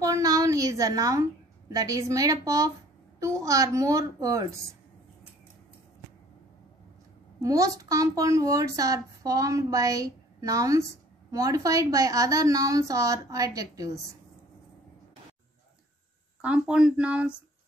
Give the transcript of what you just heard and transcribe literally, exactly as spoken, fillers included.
Compound noun is a noun that is made up of two or more words. Most compound words are formed by nouns modified by other nouns or adjectives. Compound nouns.